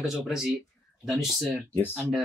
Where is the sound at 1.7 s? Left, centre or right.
Left.